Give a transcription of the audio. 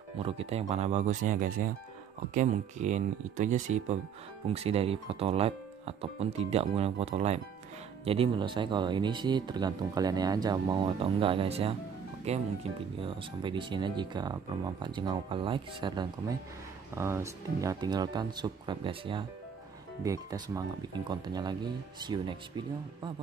Menurut kita yang mana bagusnya guys ya. Oke, mungkin itu aja sih fungsi dari Photolab ataupun tidak menggunakan Photolab. Jadi menurut saya kalau ini sih tergantung kalian aja mau atau enggak guys ya. Oke, mungkin video sampai di sini. Jika bermanfaat jangan lupa like, share, dan komen. Tinggalkan subscribe guys ya, biar kita semangat bikin kontennya lagi. See you next video, bye bye.